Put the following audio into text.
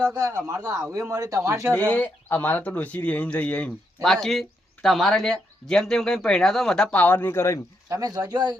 કે અમારે તો આવું મળે, તમારે શું? એટલે અમારે તો ડોશી રહીને જઈએ એમ. બાકી તમારે લે જેમ તેમ કઈ પહેણા તો બધા પાવર નહીં કરો એમ. તમે જોજો.